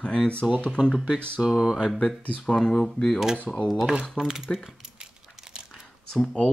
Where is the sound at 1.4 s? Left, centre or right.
Centre.